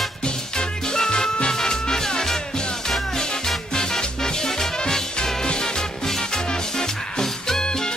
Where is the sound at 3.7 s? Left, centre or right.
Centre.